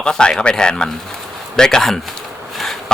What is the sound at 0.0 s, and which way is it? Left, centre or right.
Speech, centre.